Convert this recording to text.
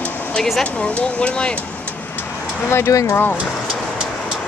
Like, is that normal? What am I doing wrong?